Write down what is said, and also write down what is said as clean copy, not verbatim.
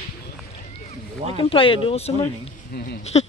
I can play a dulcimer.